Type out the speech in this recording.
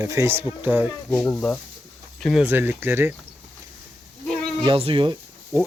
Facebook'ta, Google'da tüm özellikleri yazıyor. O